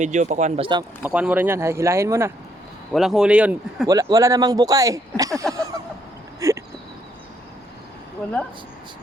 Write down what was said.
Medyo pakuan. Basta makuan mo rin yan. Hilahin mo na. Walang huli yon. Wala namang buka eh. Wala.